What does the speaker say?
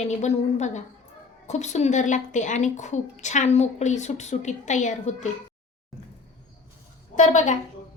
बनवून बघा, खूप सुंदर लागते आणि खूप छान मोकळी सुटसुटीत तयार होते. तर बघा.